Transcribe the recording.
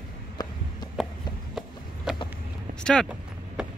Start.